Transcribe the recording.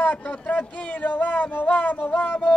Tranquilo, vamos, vamos, vamos.